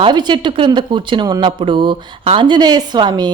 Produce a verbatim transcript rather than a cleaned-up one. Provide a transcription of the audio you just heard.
రావి చెట్టు క్రింద కూర్చుని ఉన్నప్పుడు ఆంజనేయ స్వామి.